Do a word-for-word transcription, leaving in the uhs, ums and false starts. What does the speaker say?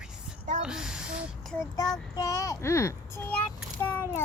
너무 두덕에 응. 치약들어.